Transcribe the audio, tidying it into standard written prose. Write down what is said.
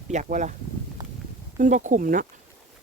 เปียกวะล่ะ มันบ่คุ้มเนาะ